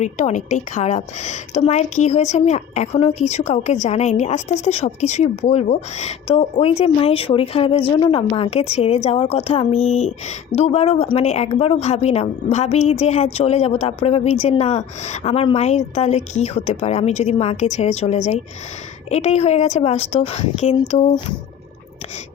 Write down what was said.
শরীরটা অনেকটাই খারাপ। তো মায়ের কী হয়েছে আমি এখনও কিছু কাউকে জানাইনি, আস্তে আস্তে সব কিছুই বলবো। তো ওই যে মায়ের শরীর খারাপের জন্য না মাকে ছেড়ে যাওয়ার কথা আমি দুবারও মানে একবারও ভাবি না। ভাবি যে হ্যাঁ চলে যাব, তারপরে ভাবি যে না, আমার মায়ের তাহলে কী হতে পারে আমি যদি মাকে ছেড়ে চলে যাই। এটাই হয়ে গেছে বাস্তব। কিন্তু।